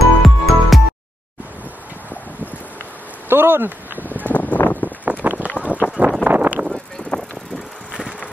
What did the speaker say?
Turun.